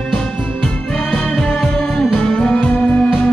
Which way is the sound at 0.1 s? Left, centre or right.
Centre.